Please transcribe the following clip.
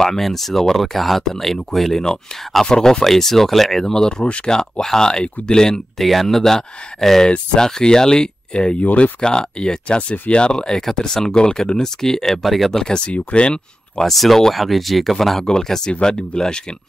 Dhaawacmeen, sida wararka haatan aynu ku helayno. Afar qof ayay sidoo kale ciidamada Ruushka waxa ay ku dileen deegaanada Sakhiyali, Yurivka iyo Chasiv Yar ee ka tirsan gobolka Donetsk ee bariga dalkaasi Ukraine, waa sida uu xaqiijiyey gafanaha gobolkaasi Vadym Filashkin.